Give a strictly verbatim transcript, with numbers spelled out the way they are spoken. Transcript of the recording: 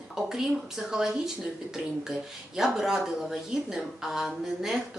Окрім психологічної підтримки, я би радила вагітним а не нехтувати.